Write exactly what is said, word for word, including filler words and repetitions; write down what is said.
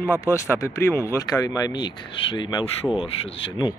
Numai pe ăsta, pe primul vârf care e mai mic și e mai ușor. Și zice, nu.